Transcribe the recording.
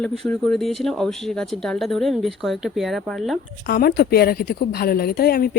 শুরু করে দিয়েছিলাম। অবশেষে গাছের ডালটা ধরে আমি বেশ কয়েকটা পেয়ারা পারলাম। আমার তো পেয়ারা খেতে খুব ভালো লাগে, তাই আমি।